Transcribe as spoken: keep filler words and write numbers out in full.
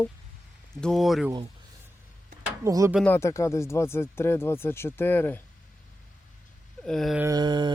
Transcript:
Доорював. Ну, глибина така десь двадцять три двадцять чотири. Е-